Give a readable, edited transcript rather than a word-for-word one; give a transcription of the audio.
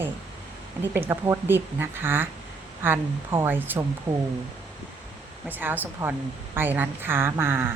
อันนี้เป็นข้าวโพดดิบนะคะ พันธุ์พลอยชมพู เมื่อเช้าสมพรไปร้านค้ามา